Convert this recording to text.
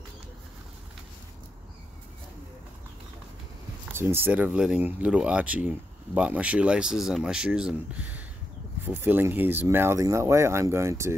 So instead of letting little Archie bite my shoelaces and my shoes and fulfilling his mouthing that way, I'm going to